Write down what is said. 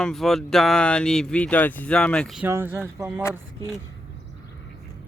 W oddali widać zamek Książąt Pomorskich.